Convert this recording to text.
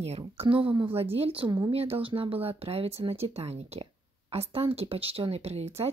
К новому владельцу мумия должна была отправиться на «Титанике». Останки почтенной прорицательницы.